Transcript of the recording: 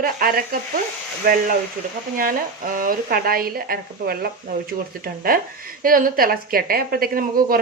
അരക്കപ്പ് വെള്ളം ഒഴിച്ചു കൊടുക്കാം. അപ്പോൾ ഞാൻ ഒരു കടായിൽ അരക്കപ്പ് വെള്ളം ഒഴിച്ചു കൊടുത്തിട്ടുണ്ട്. ഇതൊന്ന് തിളയ്ക്കട്ടെ. അപ്പോഴത്തേക്ക് നമുക്ക്.